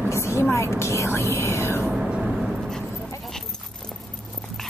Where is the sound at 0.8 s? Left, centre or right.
Left.